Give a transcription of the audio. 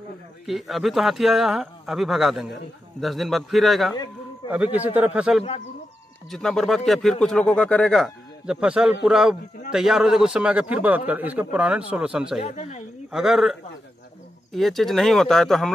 कि अभी तो हाथी आया है, अभी भगा देंगे, 10 दिन बाद फिर आएगा। अभी किसी तरह फसल जितना बर्बाद किया फिर कुछ लोगों का करेगा, जब फसल पूरा तैयार हो जाएगा उस समय आके फिर बर्बाद कर। इसका परमानेंट सॉल्यूशन चाहिए। अगर ये चीज़ नहीं होता है तो हम।